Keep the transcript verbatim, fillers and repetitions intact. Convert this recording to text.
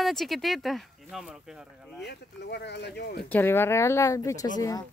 Chiquitito. Y no me lo quiso regalar. Y este te lo voy a regalar yo. ¿Y qué le iba a regalar el bicho así?